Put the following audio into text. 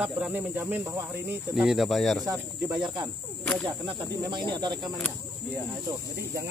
Berani menjamin bahwa hari ini tetap Dibayar. Bisa dibayarkan. Itu aja, karena tadi memang ini ada rekamannya. Nah, itu. Jadi jangan.